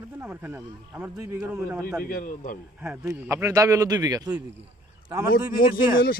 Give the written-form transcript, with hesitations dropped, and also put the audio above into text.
দেন, আমার এখানে আমি নেই। আমার 2 বিঘের জমি আমার দাবি। হ্যাঁ, 2 বিঘা। আপনার দাবি হলো 2 বিঘা। 2 বিঘে। তা আমার 2 বিঘে। জমি হলো।